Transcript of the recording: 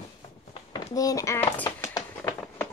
Then at